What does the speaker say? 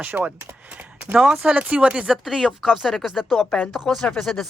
No? So let's see what is the Three of Cups and request the Two of Pentacles represent the